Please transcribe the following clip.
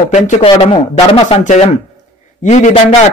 పెంచుకోవడము ధర్మ సంచయం. ఈ విధంగా.